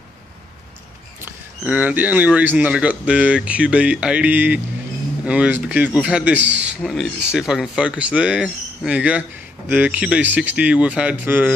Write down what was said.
The only reason that I got the QB80 was because we've had this, let me just see if I can focus there. There you go. The QB60 we've had for